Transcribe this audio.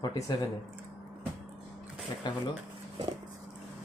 47-এ একটা হলো।